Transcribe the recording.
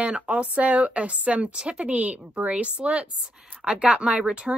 And also some Tiffany bracelets. I've got my return